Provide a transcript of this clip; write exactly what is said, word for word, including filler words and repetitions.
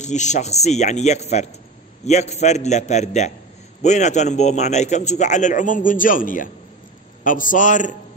شخصی، یعنی یەک فەرد، یەک فەرد لە پەردە. بۆیە ناتوانم بۆ معنای کەم چونکە على العموم گونجاو نییە. ئەبصار.